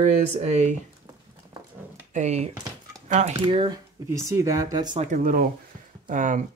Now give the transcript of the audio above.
There is a out here, if you see that, that's like a little